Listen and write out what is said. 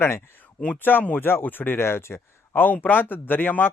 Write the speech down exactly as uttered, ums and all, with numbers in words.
કારણે ઊંચા મોજા ઉછળી રહ્યા છે. આ ઉપરાંત દરિયામાં.